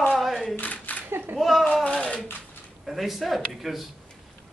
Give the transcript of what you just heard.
Why? And they said, because